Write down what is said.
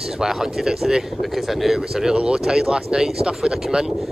This is why I hunted it today, because I knew it was a really low tide last night. Stuff would have come in.